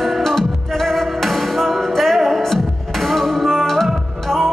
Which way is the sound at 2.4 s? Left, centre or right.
Centre.